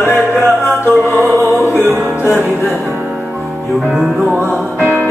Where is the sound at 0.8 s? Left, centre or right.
Left.